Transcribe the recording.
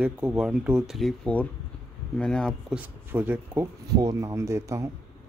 को 1 2 3 4, मैंने आपको इस प्रोजेक्ट को 4 नाम देता हूँ।